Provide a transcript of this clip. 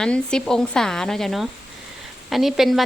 ณ 10 องศาเนาะจ้ะเนาะ อันนี้เป็นวัน